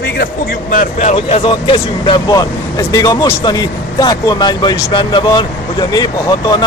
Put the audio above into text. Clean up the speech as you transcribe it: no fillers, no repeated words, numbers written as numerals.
Végre fogjuk már fel, hogy ez a kezünkben van. Ez még a mostani tákolmányban is benne van, hogy a nép a hatalmát.